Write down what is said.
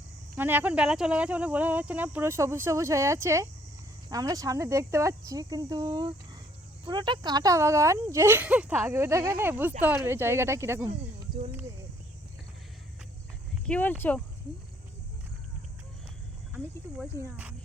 মানে এখন বেলা চলে গেছে বলে বোঝা যাচ্ছে না, পুরো সবুজ সবুজ হয়ে আছে। আমরা সামনে দেখতে পাচ্ছি, কিন্তু পুরোটা কাঁটা বাগান, যে থাকবে এখানে বুঝতে পারবে জায়গাটা কীরকম। জ্বলবে। কি বলছো? আমি কিছু বলছি না।